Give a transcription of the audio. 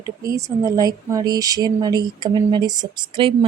Please ಒಂದು like ಮಾಡಿ, share ಮಾಡಿ, ಕಮೆಂಟ್ ಮಾಡಿ, ಸಬ್ಸ್ಕ್ರೈಬ್ ಮಾಡಿ.